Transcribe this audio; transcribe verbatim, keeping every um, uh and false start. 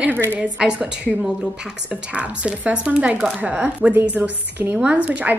Whatever it is. I just got two more little packs of tabs. So the first one that I got her were these little skinny ones, which I